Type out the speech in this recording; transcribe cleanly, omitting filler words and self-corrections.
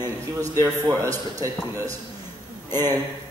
And he was there for us, protecting us. And